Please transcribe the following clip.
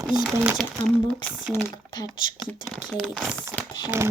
Dziś będzie unboxing paczki takiej z Temu.